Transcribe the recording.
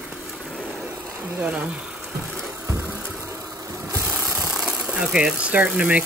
Okay, it's starting to make